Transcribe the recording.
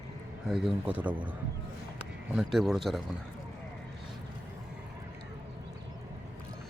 এই দেখুন কতটা বড়, অনেকটাই বড় চারাপোনা।